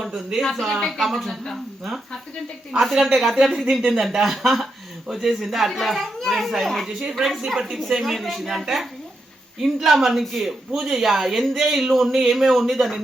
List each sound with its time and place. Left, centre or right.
0.0 s speech: centre
0.4 s speech: centre
2.7 s speech: centre
6.8 s speech: centre